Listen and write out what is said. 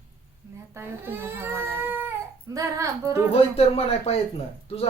नेता तुम्ही हा म्हणायला. धर हा बरोबर. तू होय तर म्हणाय पाहिजेत ना तुझा.